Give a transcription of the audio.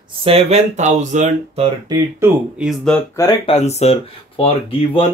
7032 is the correct answer for given.